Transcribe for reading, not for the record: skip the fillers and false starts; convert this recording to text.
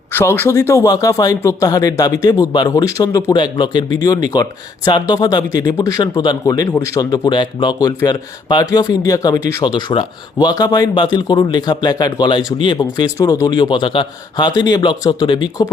সংশোধিত ওয়াকাফ আইন প্রত্যাহারের দাবিতে বুধবার হরিশ্চন্দ্রপুর এক ব্লকের বিডিওর নিকট চার দফা দাবিতে ডেপুটেশন প্রদান করলেন হরিশ্চন্দ্রপুর এক block welfare party of India কমিটির সদস্যরা। ওয়াকাফ আইন বাতিল করুন লেখা প্ল্যাকার্ড গলায় ঝুলিয়ে এবং ফেস্টুন ও দলীয় পতাকা হাতে নিয়ে ব্লক চত্বরে বিক্ষোভ।